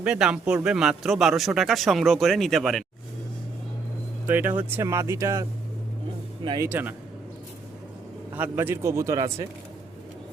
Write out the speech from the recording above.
দাম পড়বে মাত্র 1200 টাকা, সংগ্রহ করে নিতে পারেন। তো এটা হচ্ছে মাদিটা, না এটা না, হাতবাজির কবুতর আছে।